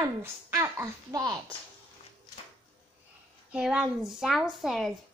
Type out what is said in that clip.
Jumps out of bed. He runs downstairs.